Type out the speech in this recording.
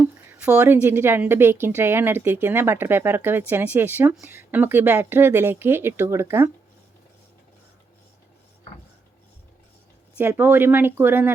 4 ഇഞ്ചിന്റെ 2 baking tray ആണ് എടുത്തിരിക്കുന്നത്. Butter പേപ്പറൊക്കെ വെച്ചതിന് ശേഷം നമുക്ക് ഈ ബാറ്റർ ഇതിലേക്ക് ഇട്ട് കൊടുക്കാം. ചിലപ്പോൾ 1 മണിക്കൂർ.